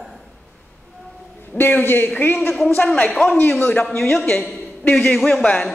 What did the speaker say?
Điều gì khiến cái cuốn sách này có nhiều người đọc nhiều nhất vậy? Điều gì quý ông bà?